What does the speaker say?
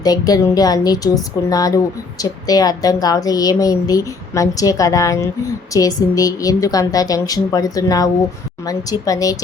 దగ్గరుండి అన్నీ చూసుకున్నారు. చెప్తే అర్థం కావట్లేదు. ఏమైంది? మంచే కదా చేసింది. ఎందుకంత టెన్షన్ పడుతున్నావు? మంచి పనే.